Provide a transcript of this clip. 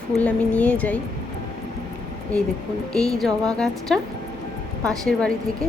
ফুল আমি নিয়ে যাই। এই দেখুন, এই জবা গাছটা পাশের বাড়ি থেকে।